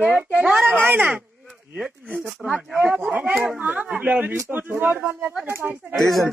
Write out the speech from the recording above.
తీసాను.